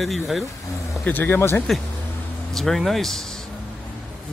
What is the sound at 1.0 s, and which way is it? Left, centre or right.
Speech, left.